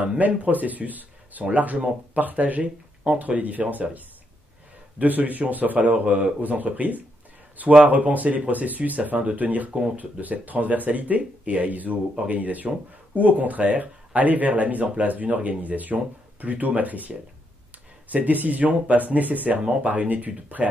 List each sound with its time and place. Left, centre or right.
0.3 s speech: right
4.9 s speech: right